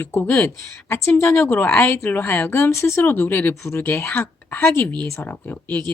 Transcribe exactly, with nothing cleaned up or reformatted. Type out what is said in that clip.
율곡은 아침 저녁으로 아이들로 하여금 스스로 노래를 부르게 하, 하기 위해서라고 얘기.